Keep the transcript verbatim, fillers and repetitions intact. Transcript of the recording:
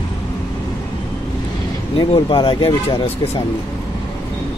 नहीं बोल पा रहा क्या बेचारा उसके सामने।